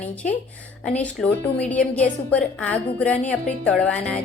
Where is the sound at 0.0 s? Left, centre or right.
Centre.